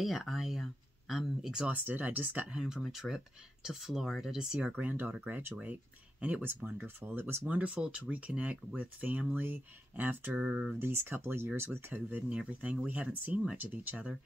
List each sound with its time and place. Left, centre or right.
0.0 s speech: centre
1.7 s speech: right
2.5 s speech: centre
4.7 s speech: right
6.8 s speech: right
7.4 s speech: right
10.4 s speech: right
10.7 s speech: right
12.3 s speech: right